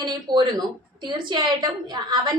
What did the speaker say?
പോരുന്നു. തീർച്ചയായിട്ടും അവൻ.